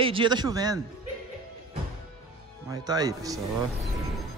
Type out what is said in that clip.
Meio-dia tá chovendo. Mas tá aí, pessoal.